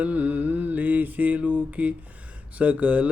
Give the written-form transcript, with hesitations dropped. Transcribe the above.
ಸಿಲುಕಿ ಸಕಲ.